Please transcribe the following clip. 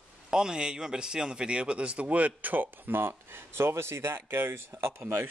On here, you won't be able to see on the video, but there's the word top marked. So obviously that goes uppermost.